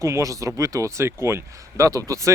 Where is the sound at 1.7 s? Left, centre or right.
Right.